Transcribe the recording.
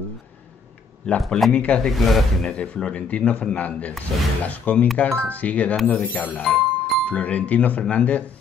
Las polémicas declaraciones de Florentino Fernández sobre las cómicas sigue dando de qué hablar. Florentino Fernández.